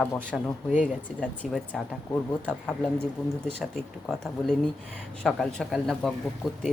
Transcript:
বসানো হয়ে গেছে, যাচ্ছি এবার চাটা করব। তা ভাবলাম যে বন্ধুদের সাথে একটু কথা বলে নিই, সকাল সকাল না বকবক করতে।